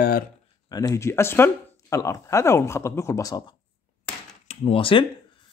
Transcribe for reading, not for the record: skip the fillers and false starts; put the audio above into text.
معناه يجي أسفل الأرض. هذا هو المخطط بكل بساطة. نواصل.